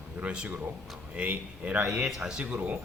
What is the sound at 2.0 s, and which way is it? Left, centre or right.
Speech, centre.